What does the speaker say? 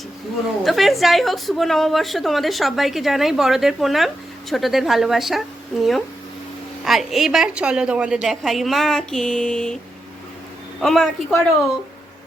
তো ফ্রেন্ডস যাই হোক, শুভ নববর্ষ তোমাদের সবাইকে জানাই, বড়দের প্রণাম, ছোটদের ভালোবাসা নিও। আর এইবার চলো তোমাদের দেখাই মাকে। ও মা, কি করো?